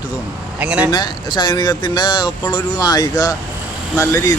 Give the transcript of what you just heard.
തോന്നുന്നു. എങ്ങനെ? പിന്നെ സൈനികത്തിന്റെ ഒപ്പമുള്ളൊരു നായിക നല്ല രീതിയിൽ.